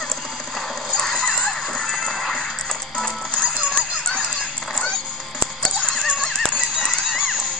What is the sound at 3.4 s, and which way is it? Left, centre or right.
Music, centre.